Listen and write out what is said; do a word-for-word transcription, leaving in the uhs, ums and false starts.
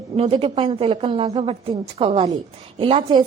నుదుటి పైన తిలకంలాగా వర్తించుకోవాలి. ఇలా చేసి.